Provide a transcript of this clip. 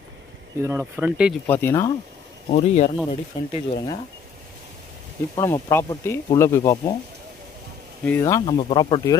இதனோட ஃப்ரண்டேஜ் பார்த்தீங்கன்னா ஒரு 200 அடி ஃப்ரண்டேஜ் வருங்க. இப்போ நம்ம ப்ராப்பர்ட்டி உள்ளே போய் பார்ப்போம். இதுதான் நம்ம ப்ராப்பர்ட்டியோட.